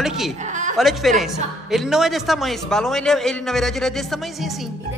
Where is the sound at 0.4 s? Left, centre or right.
Right.